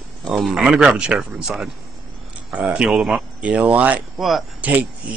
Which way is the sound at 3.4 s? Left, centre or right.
Right.